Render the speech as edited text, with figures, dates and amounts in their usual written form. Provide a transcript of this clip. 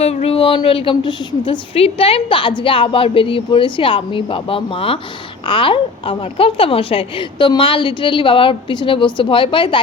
Everyone, welcome to Susmita's free time. তো আজকে আবার বেরিয়ে পড়েছি আমি, বাবা, মা আর আমার কর্তা মশাই। তো মা লিটারালি বাবার পিছনে বসতে ভয় পায়, তাই।